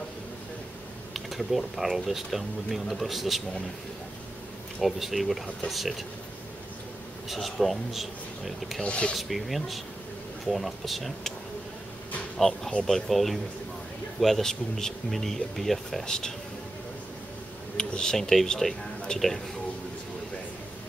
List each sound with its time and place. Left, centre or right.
1.1 s speech: centre
4.8 s speech: centre
7.2 s speech: centre
8.8 s speech: left
9.1 s speech: centre
12.4 s speech: centre
17.7 s speech: centre